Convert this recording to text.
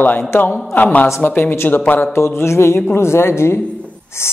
Lá, então, a máxima permitida para todos os veículos é de